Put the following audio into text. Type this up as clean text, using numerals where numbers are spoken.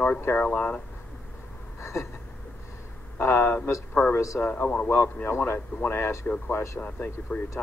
North Carolina. Mr. Purvis, I want to welcome you. I want to ask you a question. I thank you for your time.